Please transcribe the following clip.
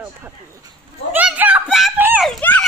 Puppy. Little puppy!